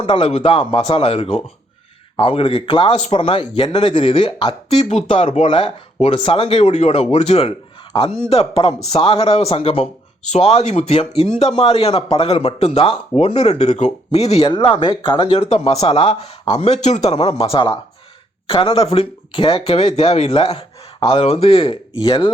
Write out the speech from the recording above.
அளவுக்கு தான் மசாலா இருக்கும். அவங்களுக்கு கிளாஸ் படம்னா என்னன்னே தெரியுது. அத்திபுத்தார் போல ஒரு சலங்கை ஒளியோட ஒரிஜினல் அந்த படம் சாகர சங்கமம், சுவாதி முத்தியம், இந்த மாதிரியான படங்கள் மட்டும்தான் 1-2 இருக்கும். மீதி எல்லாமே கடைஞ்செடுத்த மசாலா, அமைச்சூர்த்தனமான மசாலா. கன்னட ஃபிலிம் கேட்கவே தேவையில்லை. அதில் வந்து எல்லா.